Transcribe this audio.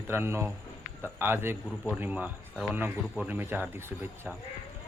मित्रांनो, तर आज एक गुरुपौर्णिमा. सर्वांना गुरुपौर्णिमेच्या हार्दिक शुभेच्छा.